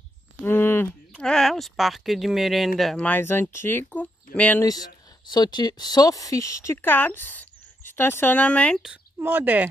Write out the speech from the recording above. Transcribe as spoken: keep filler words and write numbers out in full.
Hum, é, os parques de merenda mais antigos, menos sofisticados, estacionamento moderno.